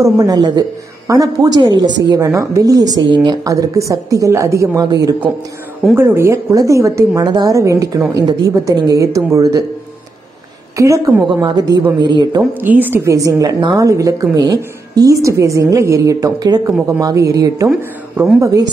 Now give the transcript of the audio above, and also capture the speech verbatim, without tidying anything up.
ரொம்ப நல்லது. ஆனா பூஜை அறையில செய்ய வேணாம், வெளியே செய்யுங்க. அதற்கு சக்திகள் அதிகமாக இருக்கும். உங்களுடைய குலதெய்வத்தை மனதார வேண்டிக்கணும் இந்த தீபத்தை நீங்க ஏத்தும் பொழுது. கிழக்கு முகமாக தீபம் எரியட்டும். ஈஸ்ட் ஃபேசிங்ல நாலு விளக்குமே ஈஸ்ட் ஃபேசிங்ல எரியட்டும், கிழக்கு முகமாக எரியட்டும். ரொம்பவே.